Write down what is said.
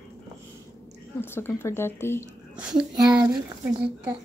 It's looking for Detti. Yeah, I'm looking for Detti.